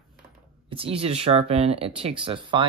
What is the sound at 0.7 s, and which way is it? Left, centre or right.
Speech, centre.